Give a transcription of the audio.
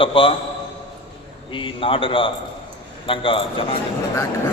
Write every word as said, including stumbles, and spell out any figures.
ಅಪ್ಪ ಈ ನಾಡರ ನಂಗ ಜನಾಂಗ.